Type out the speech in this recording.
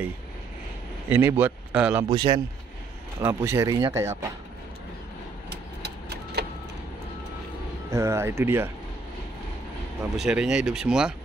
Ini buat lampu sen, lampu serinya kayak apa? Itu dia. Lampu serinya hidup semua.